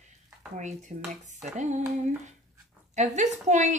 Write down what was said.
Going to mix it in. At this point,